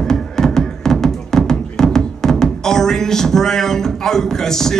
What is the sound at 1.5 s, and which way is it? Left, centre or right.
Speech, centre.